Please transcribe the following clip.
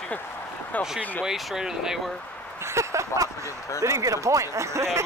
Shooting way straighter than they were. They didn't even get a point. Yeah,